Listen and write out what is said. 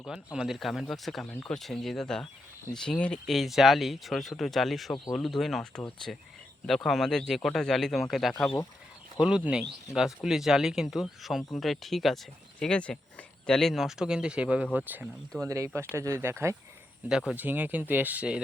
আমাদের কমেন্ট বক্সে কমেন্ট করছেন যে দাদা, ঝিঙের এই জালি, ছোটো ছোটো জালি সব হলুদ হয়ে নষ্ট হচ্ছে। দেখো, আমাদের যে কটা জালি তোমাকে দেখাবো হলুদ নেই, গাছগুলির জালি কিন্তু সম্পূর্ণটাই ঠিক আছে, ঠিক আছে, জালি নষ্ট কিন্তু সেভাবে হচ্ছে না। আমি তোমাদের এই পাশটা যদি দেখাই, দেখো ঝিঙে কিন্তু এসছে।